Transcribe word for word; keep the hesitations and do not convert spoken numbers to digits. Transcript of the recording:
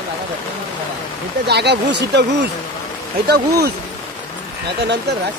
इथं जागा घुस, इथं घुस, इथं घुस, आता नंतर.